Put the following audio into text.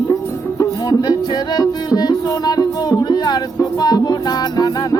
মনে ছেড়ে দিলে সোনার গৌরী আর তো পাবো না, না না না।